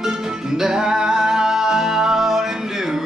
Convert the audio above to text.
Down in New